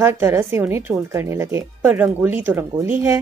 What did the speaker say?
हर तरह से उन्हें ट्रोल करने लगे। पर रंगोली तो रंगोली है।